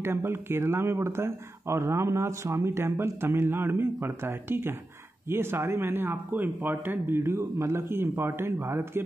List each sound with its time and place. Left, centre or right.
0.0 s speech: right